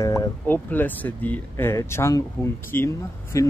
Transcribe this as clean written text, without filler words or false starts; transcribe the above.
Hopeless di Chang Hoon Kim, film.